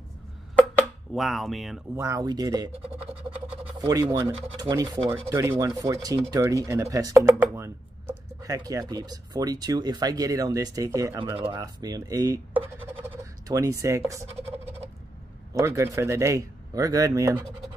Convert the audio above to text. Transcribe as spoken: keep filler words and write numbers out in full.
Wow, man. Wow, we did it. forty-one, twenty-four, thirty-one, fourteen, thirty, and a pesky number one. Heck yeah, peeps. forty-two. If I get it on this ticket, I'm gonna laugh, man. eight, twenty-six. We're good for the day. We're good, man.